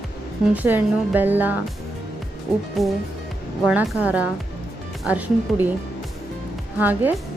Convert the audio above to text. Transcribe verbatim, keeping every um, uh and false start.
ಹುಣಸೆಹಣ್ಣು, ಬೆಲ್ಲ, ಉಪ್ಪು, ಒಣ ಖಾರ, ಅರ್ಶಿನ ಪುಡಿ ಹಾಗೆ.